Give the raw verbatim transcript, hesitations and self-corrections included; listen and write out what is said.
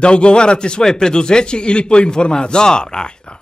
Da ugovarate svoje preduzeće ili po informaciji? Dobro, ajde.